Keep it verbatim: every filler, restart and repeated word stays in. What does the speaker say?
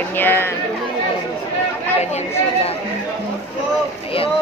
Ganyan. Ganyan sila. Ayan.